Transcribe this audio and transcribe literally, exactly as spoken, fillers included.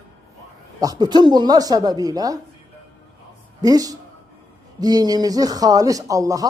Bax, bütün bunlar səbəbilə biz dinimizi xalis Allaha.